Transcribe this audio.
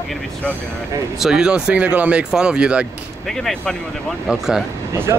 You're going to be struggling, I reckon. So you don't think they're going to make fun of you? Like, they can make fun of me all they want. Okay.